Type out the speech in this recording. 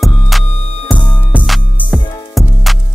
(no speech)